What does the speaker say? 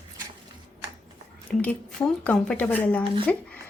ನಿಮಗೆ phone comfortable ಅಲ್ಲ ಅಂದರೆ.